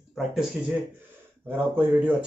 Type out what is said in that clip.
Practice कीजिए। अगर आपको ये वीडियो